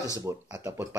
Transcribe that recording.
Tersebut ataupun.